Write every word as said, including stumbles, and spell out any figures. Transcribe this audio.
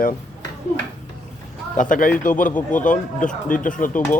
Yan. Tatagay yung tubo na puputol. Dos, dito na tubo.